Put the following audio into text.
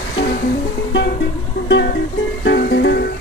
(no speech)